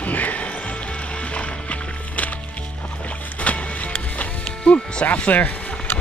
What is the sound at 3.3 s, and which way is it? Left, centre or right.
Music, left.